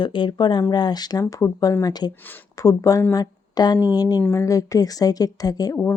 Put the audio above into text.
এরপর আমরা আসলাম ফুটবল মাঠে। ফুটবল মাঠটা নিয়ে নির্মাল্য একটু এক্সাইটেড থাকে। ওর।